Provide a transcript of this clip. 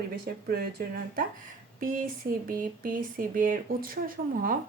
পরিবেশের প্রয়োজনীয়তা, পিসিবি এর উৎসসমূহ।